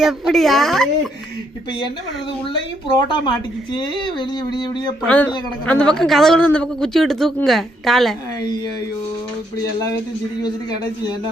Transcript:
எப்படியா? இப்ப என்ன பண்றது? உள்ளேயும் புரோட்டா மாட்டிக்கிச்சு, வெளியே விடிய விடிய பட்டினியா கிடக்குற. அந்த பக்கம் கதவு, அந்த பக்கம் குச்சி விட்டு தூக்குங்க டாலை. ஐயோ, இப்படி எல்லா பேத்தையும் சிரிக்க வச்சுட்டு கடைசி என்ன?